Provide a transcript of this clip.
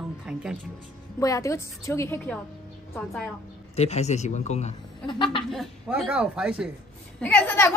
团结就是。袂啊，这个手机翕起来，全知哦。这歹势是阮讲啊。我敢有歹势？你看现在。